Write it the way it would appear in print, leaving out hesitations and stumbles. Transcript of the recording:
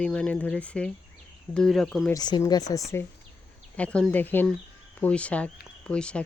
পরিমাণে ধরেছে। দুই রকমের সিম গাছ আছে। এখন দেখেন পুঁই শাক। পুঁই শাক।